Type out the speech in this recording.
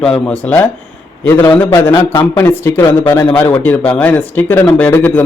வரும்போதுல இதில் வந்து பார்த்தீங்கன்னா கம்பெனி ஸ்டிக்கர் வந்து பார்த்தீங்கன்னா இந்த மாதிரி ஒட்டியிருப்பாங்க. இந்த ஸ்டிக்கரை நம்ம எடுக்கிறதுக்கு.